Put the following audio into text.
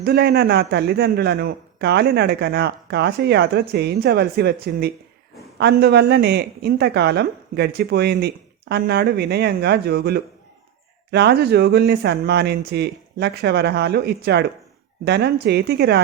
వృద్ధులైన నా తల్లిదండ్రులను కాలినడకన కాశీయాత్ర చేయించవలసి వచ్చింది. అందువల్లనే ఇంతకాలం గడిచిపోయింది అన్నాడు వినయంగా జోగులు. రాజు జోగుల్ని సన్మానించి 1,00,000 వరహాలు ఇచ్చాడు. ధనం చేతికి.